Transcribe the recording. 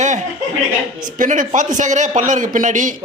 பின்னாடி பார்த்து சேகரே, பள்ளம் இருக்கு பின்னாடி.